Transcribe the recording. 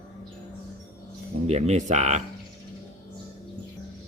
ของเดือนเมษา